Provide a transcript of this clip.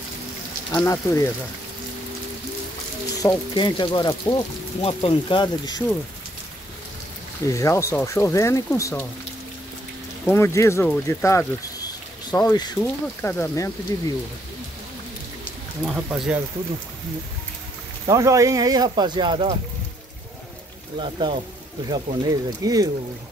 A natureza. Sol quente agora há pouco, uma pancada de chuva. E já o sol chovendo e com sol. Como diz o ditado, sol e chuva, casamento de viúva. Então, rapaziada, tudo. Dá um joinha aí, rapaziada, ó. Lá tá o japonês aqui, o